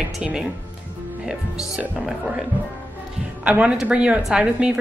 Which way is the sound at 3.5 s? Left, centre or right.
Centre.